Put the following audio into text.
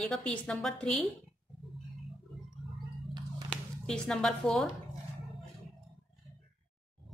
Piece number 3, piece number 4।